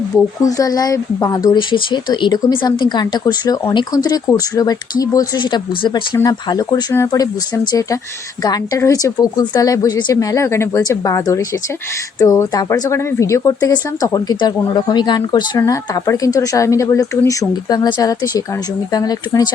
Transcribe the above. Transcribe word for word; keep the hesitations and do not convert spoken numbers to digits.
বকুলতলায় বাঁদর এসেছে, তো এরকমই সামথিং গানটা করছিল, অনেকক্ষণ ধরে করছিল, বাট কী বলছিল সেটা বুঝতে পারছিলাম না। ভালো করে শোনার পরে বুঝলাম যে এটা গানটা রয়েছে বকুলতলায় বসেছে মেলা, ওখানে বলছে বাঁদর এসেছে। তো তারপরে যখন আমি ভিডিও করতে গেছিলাম তখন কিন্তু আর কোনো রকমই গান করছিল না। তারপরে কিন্তু ওরা সবাই মিলে বললো একটুখানি সঙ্গীত বাংলা চালাতে, সে কারণে সঙ্গীত বাংলা একটুখানি।